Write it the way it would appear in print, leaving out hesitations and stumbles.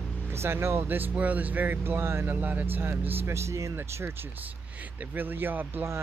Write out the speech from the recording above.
Because I know this world is very blind a lot of times, especially in the churches. They really are blind.